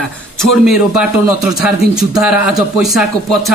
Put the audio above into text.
छोड मेरो बाटो नत्र झारिदिन्छु धारा। आज पैसाको पछा।